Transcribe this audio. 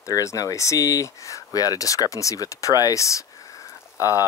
There is no AC. We had a discrepancy with the price.